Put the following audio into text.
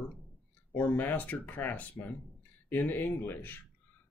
Or master craftsman in English.